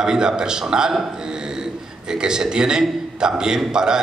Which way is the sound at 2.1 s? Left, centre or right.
Centre.